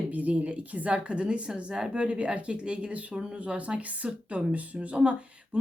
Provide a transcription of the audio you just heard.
Biriyle, ikizler kadınıysanız eğer böyle bir erkekle ilgili sorununuz var. Sanki sırt dönmüşsünüz ama